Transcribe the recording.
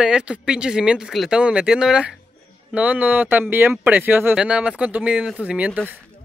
Estos pinches cimientos que le estamos metiendo, ¿verdad? No, no, están bien preciosos. Vean nada más cuánto miden estos cimientos.